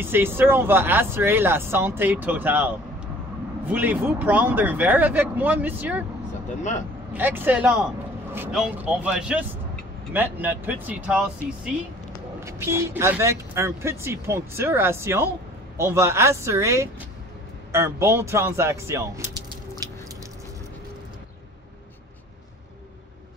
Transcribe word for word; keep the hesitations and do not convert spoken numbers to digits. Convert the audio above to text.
C'est sûr, on va assurer la santé totale. Voulez-vous prendre un verre avec moi, monsieur? Certainement. Excellent. Donc, on va juste mettre notre petite tasse ici. Puis, avec un petit ponctuation, on va assurer un bon transaction.